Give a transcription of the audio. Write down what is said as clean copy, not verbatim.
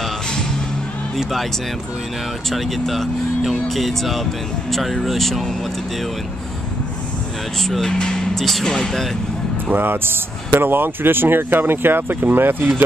Lead by example, you know, try to get the young kids up and try to really show them what to do, and you know, just really teach them like that. Well, it's been a long tradition here at Covenant Catholic, and Matthew, you've